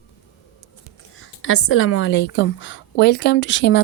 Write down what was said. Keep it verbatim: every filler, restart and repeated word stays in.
আসসালামু আলাইকুম, welcome to Seema.